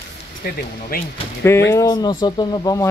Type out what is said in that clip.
Este es de 1.20. Pero nosotros nos vamos